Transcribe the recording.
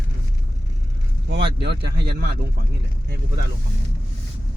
เพราะว่าเดี๋ยวจะให้ยันมาลงฝั่งนี้แหละ ให้คูโบต้าลงฝั่งนี้